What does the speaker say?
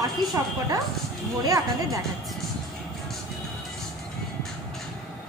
বাকি সবকটা ভরে আপনাদের দেখাচ্ছি।